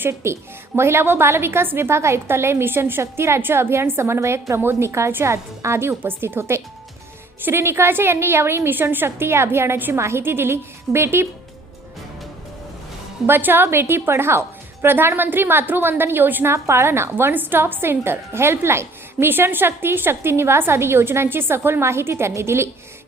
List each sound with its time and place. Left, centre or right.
0.0 s a woman's voice: right
13.2 s a woman's voice: right